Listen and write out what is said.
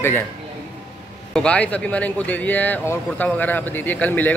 जाएँ। तो गाइस अभी मैंने इनको दे दिया है और कुर्ता वगैरह यहाँ पे दे दिया, कल मिलेगा।